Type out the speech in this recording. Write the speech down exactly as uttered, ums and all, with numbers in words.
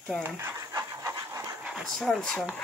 Está la salsa.